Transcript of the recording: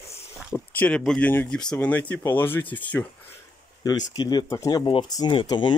Вот череп бы где-нибудь гипсовый найти, положить и все. Или скелет, так не было в цены этому.